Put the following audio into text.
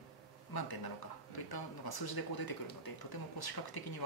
満点なのかといったのが数字でこう出てくるので、とてもこう視覚的に。